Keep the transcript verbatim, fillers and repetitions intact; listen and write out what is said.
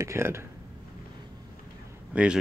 Dickhead. These are